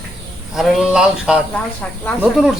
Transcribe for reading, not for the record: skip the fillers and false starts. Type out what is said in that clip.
আর হলো লাল শাক। লাল শাক, লাল। নতুন।